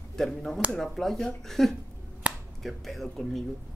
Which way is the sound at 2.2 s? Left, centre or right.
Centre.